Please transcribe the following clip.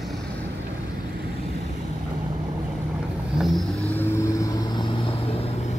(no speech)